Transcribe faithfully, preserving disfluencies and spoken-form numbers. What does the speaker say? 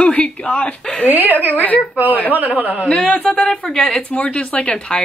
Oh my god. We need, okay, where's your phone? Hold on, hold on, hold on. No, no, it's not that I forget. It's more just like I'm tired.